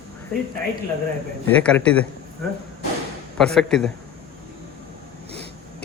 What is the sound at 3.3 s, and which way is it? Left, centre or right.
Speech, centre.